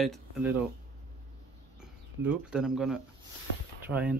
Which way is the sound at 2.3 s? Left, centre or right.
Centre.